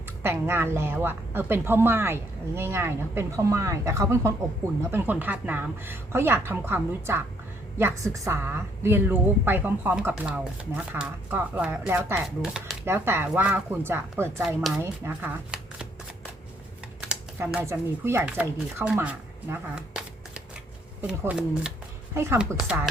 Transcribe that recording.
แต่งงานแล้วอะ่ะเออเป็นพ่อม่ายอะง่ายๆนะเป็นพ่อม่ายแต่เขาเป็นคนอบอุ่นนะเป็นคนธาตุน้ำเขาอยากทำความรู้จัก อยากศึกษาเรียนรู้ไปพร้อม ๆกับเรานะคะก็แล้วแต่รู้แล้วแต่ว่าคุณจะเปิดใจไหมนะคะ กำลังจะมีผู้ใหญ่ใจดีเข้ามานะคะ เป็นคน ให้คำปรึกษา